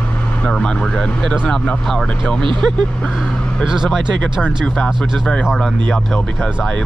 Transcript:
Never mind, we're good. It doesn't have enough power to kill me. It's just if I take a turn too fast, which is very hard on the uphill because I